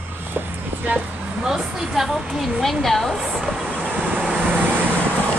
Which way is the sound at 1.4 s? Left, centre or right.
Centre.